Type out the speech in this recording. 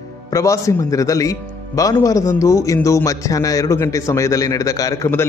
ಪ್ರವಾಸಿ ಮಂದಿರದಲ್ಲಿ ಭಾನುವಾರದಂದು ಇಂದು ಮಧ್ಯಾಹ್ನ 2 ಗಂಟೆ ಸಮಯದಲ್ಲಿ ನಡೆದ ಕಾರ್ಯಕ್ರಮದಲ್ಲಿ.